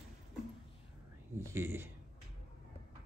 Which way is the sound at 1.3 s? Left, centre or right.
Centre.